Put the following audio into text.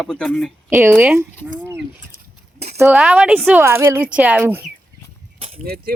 આપું તમને. એવું એમ? તો આ વળી શું આવેલું છે આવું? મેથી.